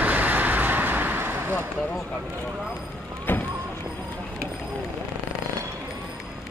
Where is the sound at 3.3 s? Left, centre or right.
Left.